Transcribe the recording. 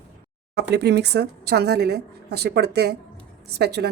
आपले प्रीमिक्स छान झालेले असे पडते स्पॅच्युला.